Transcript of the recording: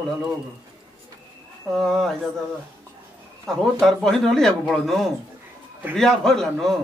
लोग। आ दादा, आ हो तार बहिन रहली एगो बड़नु, तो बियाह भइल नु।